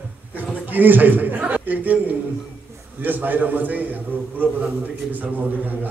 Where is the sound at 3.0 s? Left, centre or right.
Right.